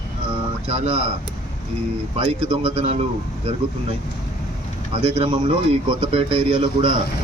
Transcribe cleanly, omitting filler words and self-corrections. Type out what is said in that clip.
చాలా ఈ బైక్ దొంగతనాలు జరుగుతున్నాయి. అదే క్రమంలో ఈ కొత్తపేట ఏరియాలో కూడా.